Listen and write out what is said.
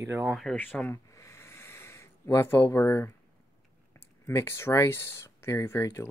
Eat it all. Here's some leftover mixed rice. Very, very delicious.